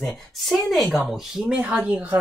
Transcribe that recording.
ね、セネガもヒメハギが